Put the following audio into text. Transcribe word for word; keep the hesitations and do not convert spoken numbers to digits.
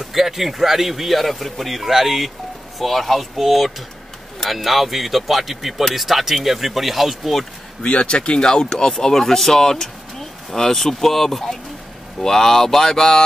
Getting ready, we are everybody ready for houseboat. And now we, the party people is starting, everybody houseboat. We are checking out of our resort. Uh, superb. Wow, bye bye.